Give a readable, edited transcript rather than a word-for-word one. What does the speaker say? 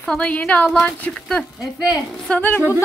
Sana yeni alan çıktı. Efe. Sanırım.